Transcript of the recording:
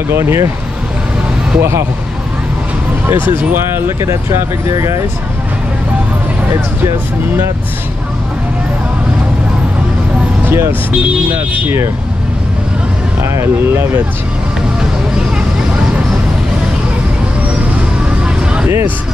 Going here. Wow. This is wild. Look at that traffic there, guys. It's just nuts. Just nuts here. I love it. This